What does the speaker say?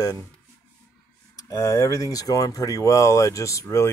And everything's going pretty well. I just really